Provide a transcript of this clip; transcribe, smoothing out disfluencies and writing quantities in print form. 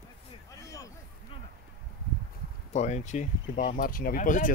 Powiem ci, chyba Marcinowi pozycję.